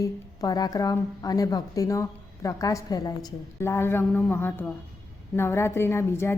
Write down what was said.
પરાક્રમ અને ભક્તિનો પ્રકાશ ફેલાય છે. લાલ રંગનું મહત્વ. નવરાત્રિના બીજા